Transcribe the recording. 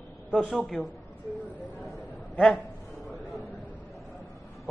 તો શું કયો? હે?